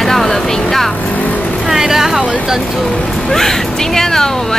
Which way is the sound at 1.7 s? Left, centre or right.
Centre.